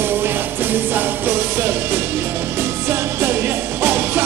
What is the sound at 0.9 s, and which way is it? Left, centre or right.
Music, right.